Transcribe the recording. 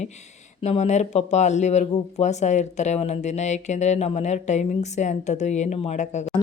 ನಮ್ಮ ಮನೆಯವ್ರ ಪಾಪ ಅಲ್ಲಿವರೆಗೂ ಉಪವಾಸ ಇರ್ತಾರೆ ಒಂದೊಂದು ದಿನ. ಏಕೆಂದರೆ ನಮ್ಮ ಮನೆಯವ್ರ ಟೈಮಿಂಗ್ಸೇ ಅಂಥದ್ದು, ಏನು ಮಾಡೋಕ್ಕಾಗಲ್ಲ.